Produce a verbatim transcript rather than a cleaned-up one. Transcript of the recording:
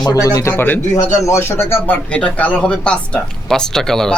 জামাগুলো নিতে পারেন। দুই হাজার নয়শো টাকা, বাট এটা কালার হবে পাঁচটা। পাঁচটা কালার।